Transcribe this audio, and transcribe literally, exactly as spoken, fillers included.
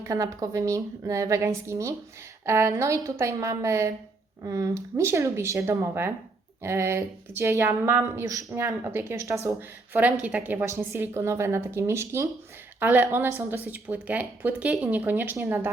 Kanapkowymi, wegańskimi. No i tutaj mamy mm, Misie Lubisie domowe, gdzie ja mam, już miałam od jakiegoś czasu foremki takie właśnie silikonowe na takie miśki, ale one są dosyć płytkie, płytkie i niekoniecznie nadają.